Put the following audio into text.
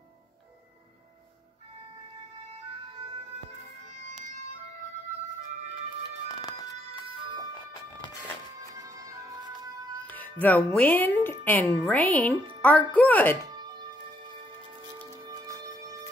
The wind and rain are good.